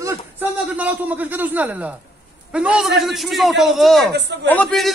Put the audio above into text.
Sən nə qədər narahat olma, qardaş, get özün həll elə. Və nə oldu qardaş, indi kimisən ortalığı? Allah bir.